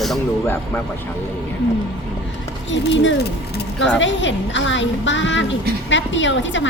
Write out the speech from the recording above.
ต้องรู้แบบมากกว่าฉันอะไรอย่างเงี้ยครับ EP 1เราจะได้เห็นอะไรบ้างอีกแป๊บเดียวที่จะมา